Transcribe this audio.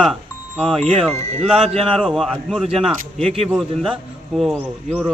ಎಲ್ಲ ಜನರು 13 ಜನ ಏಕೀಭಾವದಿಂದ ಇವರು.